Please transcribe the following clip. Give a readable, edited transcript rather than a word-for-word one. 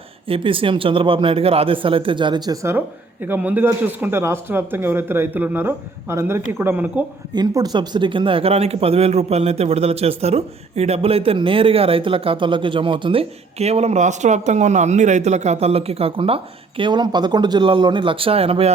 AP CM Chandrababu Naidu గారు ఆదేశాలు అయితే జారీ చేశారు. ఇక ముందుగా చూసుకుంటే రాష్ట్ర వ్యాప్తంగా ఎవరైతే రైతులు ఉన్నారో వారందరికీ కూడా మనకు ఇన్పుట్ సబ్సిడీ కింద ఎకరానికి 10,000 రూపాయలనైతే విడుదల చేస్తారు. ఈ డబ్బులు అయితే నేరుగా రైతుల ఖాతాల్లోకి జమ అవుతుంది. కేవలం రాష్ట్ర వ్యాప్తంగా ఉన్న అన్ని రైతుల ఖాతాల్లోకి కాకుండా కేవలం 11 జిల్లాల్లోని 1,86,000.